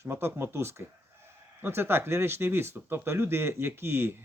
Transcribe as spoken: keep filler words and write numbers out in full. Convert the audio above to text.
Шматок мотузки. Ну, це так, ліричний відступ. Тобто люди, які